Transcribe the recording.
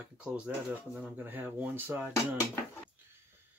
I can close that up, and then I'm going to have one side done.